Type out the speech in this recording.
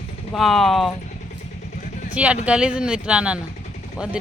Wow, చీ, అటు గలీజ్ ఉంది, ఇట్రా నాన్న, వద్దు.